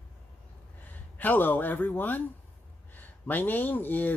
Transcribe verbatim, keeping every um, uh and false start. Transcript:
Hello everyone! My name is